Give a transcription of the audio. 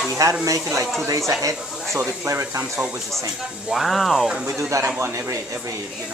We had to make it like 2 days ahead, so the flavor comes always the same. Wow. And we do that on every.